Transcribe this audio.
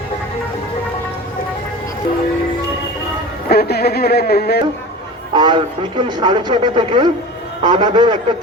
প্রতিযোগীরা মূল্য। আর বিকেল 6:30 থেকে আমাদের একটা।